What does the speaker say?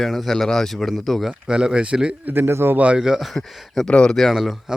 Seller ആവശ്യപ്പെടുന്ന തുക. വില പേശൽ ഇതിന്റെ സ്വാഭാവിക പ്രവൃത്തിയാണല്ലോ.